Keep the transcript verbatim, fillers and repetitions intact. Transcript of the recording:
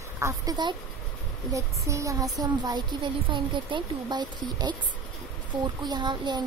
After that let's say यहाँ से हम y की वैल्यू फाइंड करते हैं two by three x, four को यहाँ ले आएंगे।